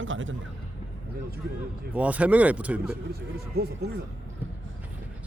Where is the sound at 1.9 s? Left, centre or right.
Centre.